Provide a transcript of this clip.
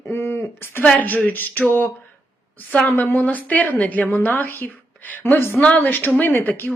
стверджують, що саме монастир не для монахів. Ми взнали, що ми не такі.